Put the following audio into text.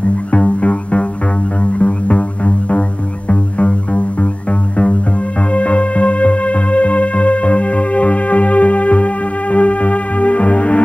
(no speech)